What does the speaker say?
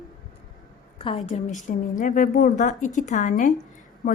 Kaydırma işlemiyle ve burada iki tane.